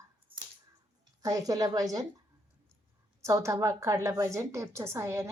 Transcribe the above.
हे केलं पाहिजे, चौथा भाग काढला पाहिजे टेपच्या साहाय्याने.